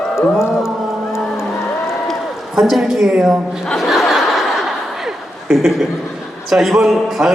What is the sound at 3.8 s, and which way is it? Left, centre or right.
Chuckle, centre.